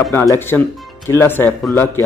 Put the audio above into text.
अपना इलेक्शन किला सैफुल्ला के।